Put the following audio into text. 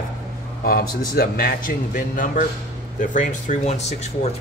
So this is a matching VIN number. The frame's 31643.